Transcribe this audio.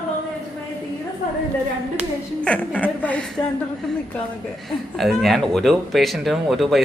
തീരെ സ്ഥലമില്ല, രണ്ട് പേഷ്യൻസും പിന്നെ ഒരു ബൈസ്റ്റാൻഡർക്കും നിൽക്കാന്നൊക്കെ. അത് ഞാൻ ഒരു പേഷ്യൻറ്റിനും ഒരു.